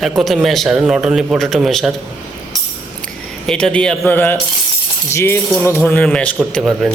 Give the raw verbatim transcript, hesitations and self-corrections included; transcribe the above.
এক কথায় masher, not only potato masher. এটা দিয়ে আপনারা যে কোনো ধরনের ম্যাশ করতে পারবেন।